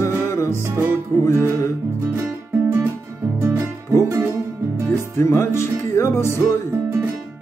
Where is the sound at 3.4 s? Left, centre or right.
Right.